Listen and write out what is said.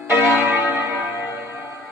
(no speech)